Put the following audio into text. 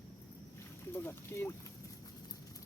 बघा, तीन.